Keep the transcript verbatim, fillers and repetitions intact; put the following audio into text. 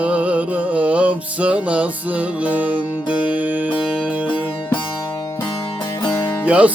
Rab, sana sığındım. Ya.